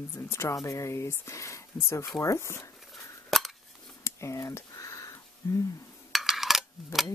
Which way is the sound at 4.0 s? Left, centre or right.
Left.